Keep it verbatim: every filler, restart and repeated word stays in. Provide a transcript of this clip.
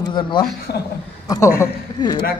Bukan wah. Oh. Nah.